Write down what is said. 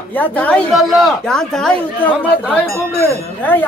என் தாய், என் தாய். ஆமா, தாயை கூப்பிடு.